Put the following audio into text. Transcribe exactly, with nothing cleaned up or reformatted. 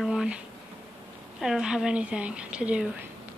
One. I don't have anything to do.